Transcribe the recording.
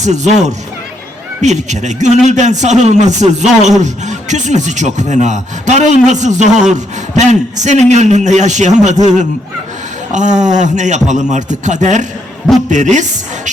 Zor. Bir kere gönülden sarılması zor. Küsmesi çok fena. Darılması zor. Ben senin gönlünde yaşayamadım. Ah, ne yapalım artık, kader bu deriz.